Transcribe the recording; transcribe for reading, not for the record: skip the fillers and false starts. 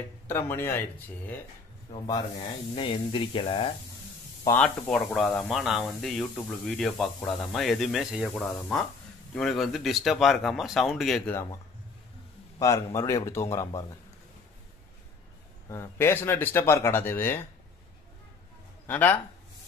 8:30 மணி ஆயிடுச்சு. இவன் பாருங்க இன்னும் எந்திரிக்கலை. பாட்டு போடக்கூடாதாம்மா, நான் வந்து யூடியூப்பில் வீடியோ பார்க்கக்கூடாதாம்மா, எதுவுமே செய்யக்கூடாதாம்மா, இவனுக்கு வந்து டிஸ்டர்பாக இருக்காமா, சவுண்டு கேட்குதாம்மா. பாருங்க மறுபடியும் எப்படி தூங்குறான் பாருங்க. பேசுனா டிஸ்டர்பாக இருக்காடா தேவு? ஆண்டா.